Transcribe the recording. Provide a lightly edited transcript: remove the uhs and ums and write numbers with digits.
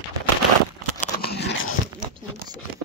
Plants.